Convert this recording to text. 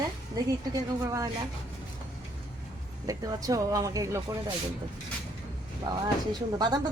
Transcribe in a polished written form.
দেখি একটু কিরকম করে বানাইলাম। দেখতে পাচ্ছ, ও আমাকে এগুলো করে দেয় কিন্তু। বাবা, সেই সুন্দর বাদামটা।